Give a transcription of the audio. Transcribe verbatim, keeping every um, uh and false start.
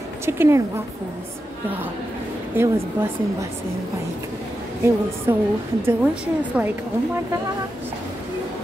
Chicken and waffles, y'all. It was bussin' bussin'. Like, it was so delicious. Like, oh my gosh.